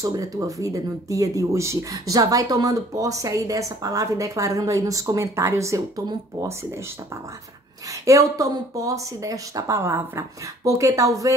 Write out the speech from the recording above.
Sobre a tua vida no dia de hoje. Já vai tomando posse aí dessa palavra e declarando aí nos comentários: eu tomo posse desta palavra. Eu tomo posse desta palavra, porque talvez